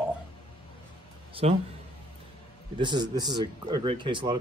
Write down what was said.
So this is a great case. A lot of